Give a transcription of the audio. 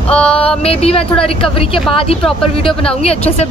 May be मैं थोड़ा recovery के बाद ही प्रॉपर वीडियो बनाऊंगी अच्छे से।